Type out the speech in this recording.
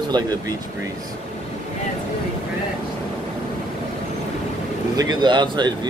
Like the beach breeze. Yeah, it's really fresh. Look at the outside view.